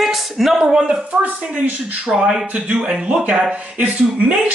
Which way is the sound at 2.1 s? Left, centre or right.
Centre.